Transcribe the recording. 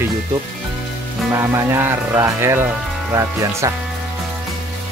Di YouTube namanya Rahel Radiansyah.